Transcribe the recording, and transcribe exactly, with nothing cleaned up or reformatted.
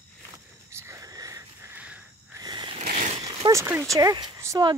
First creature, slug.